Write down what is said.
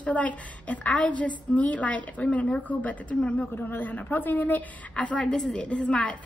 Feel like if I just need like a 3-minute miracle, but the 3-minute miracle don't really have no protein in it, I feel like this is it. This is my